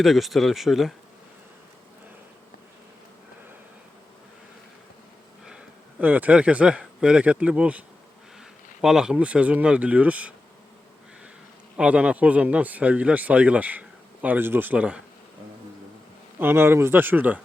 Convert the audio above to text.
De gösterelim şöyle. Evet, herkese bereketli bol bal akımlı sezonlar diliyoruz. Adana Kozan'dan sevgiler, saygılar arıcı dostlara. Ana arımız da şurada.